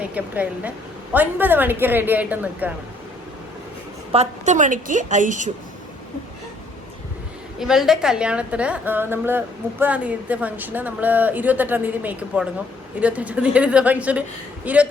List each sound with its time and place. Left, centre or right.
0.0 s a woman's voice: centre
4.1 s a woman's voice: right
7.6 s a woman's voice: centre